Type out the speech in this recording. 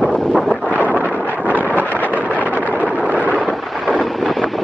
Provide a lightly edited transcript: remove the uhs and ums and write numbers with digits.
(no speech)